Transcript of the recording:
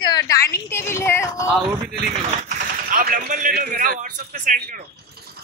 Dining table है वो। हाँ, वो भी दे देंगे। आप नंबर ले लो मेरा, व्हाट्सएप पे सेंड करो।